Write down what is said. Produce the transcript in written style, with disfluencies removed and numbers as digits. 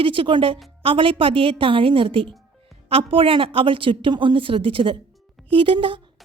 ചിരിച്ചുകൊണ്ട് അവളെ പതിയെ താഴെ നിർത്തി. അപ്പോഴാണ് അവൾ ചുറ്റും ഒന്ന് ശ്രദ്ധിച്ചത്. ഇതെന്താ?